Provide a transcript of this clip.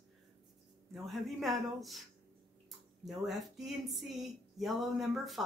No heavy metals, no FD&C, yellow number 5.